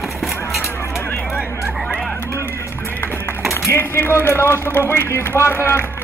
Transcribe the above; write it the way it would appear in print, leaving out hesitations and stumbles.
10 секунд для того, чтобы выйти из партера.